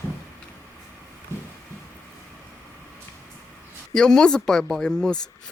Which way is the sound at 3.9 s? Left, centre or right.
Centre.